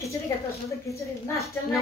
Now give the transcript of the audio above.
खिचडी घेत असलो तर खिचडी नाश्त्याला.